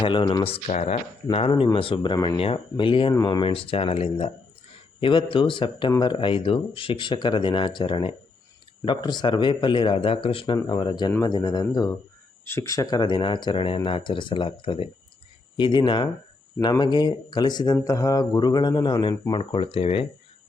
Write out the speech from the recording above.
Hello, ನಮಸ್ಕಾರ. ನಾನು ನಿಮ್ಮ ಸುಬ್ರಹ್ಮಣ್ಯ, ಮಿಲಿಯನ್ ಮೊಮೆಂಟ್ಸ್ ಚಾನಲಿಂದ. ಇವತ್ತು ಸೆಪ್ಟೆಂಬರ್ 5, ಶಿಕ್ಷಕರ ದಿನಾಚರಣೆ. ಡಾಕ್ಟರ್ ಸರ್ವೇಪಲ್ಲಿ ರಾಧಾಕೃಷ್ಣನ್ ಅವರ ಜನ್ಮದಿನದಂದು ಶಿಕ್ಷಕರ ದಿನಾಚರಣೆಯನ್ನು ಆಚರಿಸಲಾಗ್ತದೆ. ಈ ದಿನ ನಮಗೆ ಕಲಿಸಿದಂತಹ ಗುರುಗಳನ್ನು ನಾವು ನೆನಪು ಮಾಡ್ಕೊಳ್ತೇವೆ.